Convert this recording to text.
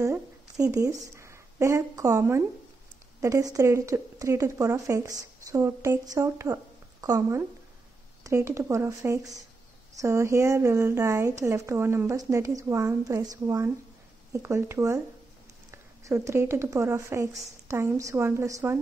See this, we have common, that is 3 to the power of x. So takes out common 3 to the power of x. So here we will write leftover numbers, that is 1 plus 1 equal 12. So 3 to the power of x times 1 plus 1.